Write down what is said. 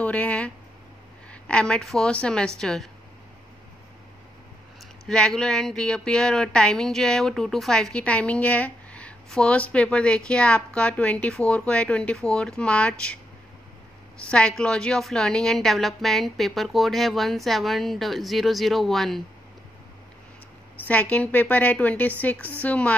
हो रहे हैं MEd first semester, regular and reappear. और टाइमिंग जो है वो 2 to 5 की टाइमिंग है। फर्स्ट पेपर देखिए आपका 24 को है, 24 March, psychology of learning and development, paper code है 17001। सेकंड पेपर है 26 मार्च।